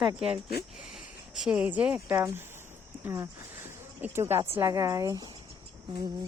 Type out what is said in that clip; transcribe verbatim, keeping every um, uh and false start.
থাকে আর কি। সে এই যে একটা একটু গাছ লাগায়।